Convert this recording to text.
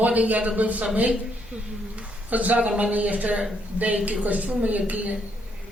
Годи я робив самий. От зараз в мене є ще деякі костюми, які.